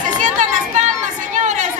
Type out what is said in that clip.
Se sientan las palmas, señores.